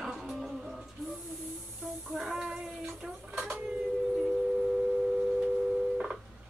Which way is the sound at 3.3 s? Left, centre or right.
Centre.